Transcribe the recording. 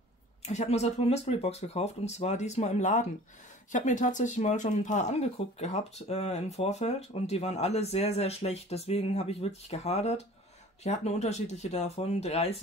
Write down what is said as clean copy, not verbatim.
Ich habe eine Saturn Mystery Box gekauft und zwar diesmal im Laden. Ich habe mir tatsächlich mal schon ein paar angeguckt gehabt im Vorfeld und die waren alle sehr, sehr schlecht. Deswegen habe ich wirklich gehadert. Die hatten unterschiedliche davon, 30.